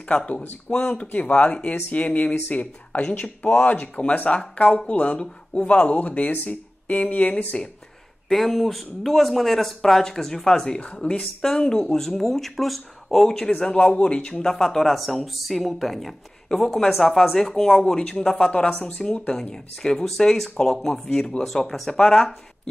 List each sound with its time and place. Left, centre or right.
0.0 s speech: left
5.2 s speech: centre
5.7 s speech: left
8.3 s speech: centre
10.8 s speech: left; by 13.5 s centre
13.5 s speech: centre
19.5 s speech: centre